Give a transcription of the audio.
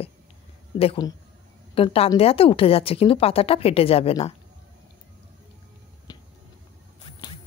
দেখুন টান দেওয়াতে উঠে যাচ্ছে, কিন্তু পাতাটা ফেটে যাবে না।